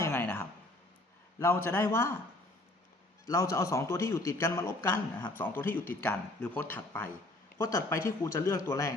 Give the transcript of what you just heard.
ยังไงนะครับ เราจะได้ว่า เราจะเอา 2 ตัวที่อยู่ติดกันมาลบกันนะครับ2ตัวที่อยู่ติดกันหรือพจน์ถัดไป พจน์ถัดไปที่ครูจะเลือกตัวแรก